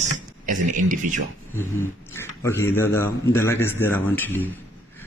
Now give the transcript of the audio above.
As an individual. Mm-hmm. Okay, the legacy that I want to leave.